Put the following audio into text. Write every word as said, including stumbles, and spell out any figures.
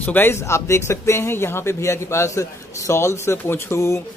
So guys आप देख सकते हैं यहाँ पे भैया के पास शॉल्स, पोछू।